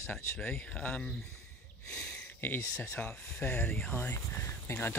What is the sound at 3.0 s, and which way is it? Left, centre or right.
Speech, left.